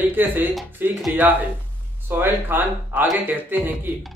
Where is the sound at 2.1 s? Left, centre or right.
Right.